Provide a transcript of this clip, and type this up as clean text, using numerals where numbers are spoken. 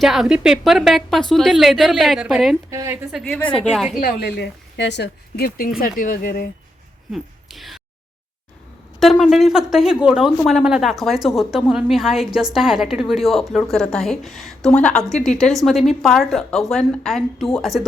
ज्या अगदी पेपर बॅगपासून ते लेदर बॅगपर्यंत इथे सगळी व्हरायटी सगळं आहे. लावलेली आहे हे असं गिफ्टिंगसाठी वगैरे. तर मंडळी, फक्त हे गोडाऊन तुम्हाला मला दाखवायचं होतं म्हणून मी हा एक just highlighted video upload करत आहे. तुम्हाला अगदी डिटेल्समध्ये मी पार्ट 1 अँड 2 असे.